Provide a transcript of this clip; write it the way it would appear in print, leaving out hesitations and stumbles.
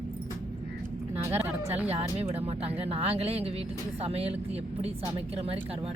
நகரம் கிடச்சாலும் யாருமே விட மாட்டாங்க. நாங்களே எங்கள் வீட்டுக்கு சமையலுக்கு எப்படி சமைக்கிற மாதிரி கருவாடு.